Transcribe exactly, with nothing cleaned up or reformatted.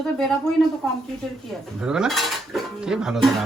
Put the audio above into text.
তো বেরাবোই না, তো কমপ্লিটের কি আছে? বেরোবে না? কি ভালো তাহলে।